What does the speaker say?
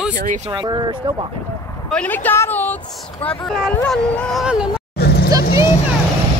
Curious around. We're still walking. Going to McDonald's. Wherever. La, la, la, la, la. It's a beaver.